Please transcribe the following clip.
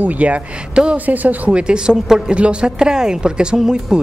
Todos esos juguetes los atraen porque son muy